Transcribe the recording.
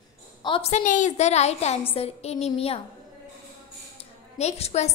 Option A is the right answer, anemia. Next question.